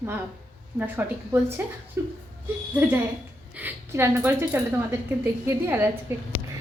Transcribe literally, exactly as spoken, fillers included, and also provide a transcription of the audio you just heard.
মা না সঠিক বলছে। তো যাই হোক, কী রান্না করেছে চলো তোমাদেরকে দেখিয়ে দিই। আর আজকে।